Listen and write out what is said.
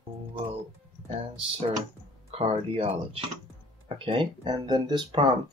Will answer cardiology. Okay, and then this prompt.